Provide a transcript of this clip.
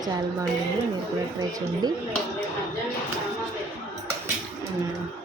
చాలా బాగుంటుంది, మీరు కూడా ట్రై చేయండి.